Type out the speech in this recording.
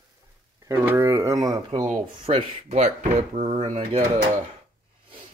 Cover it. I'm gonna put a little fresh black pepper, and I got a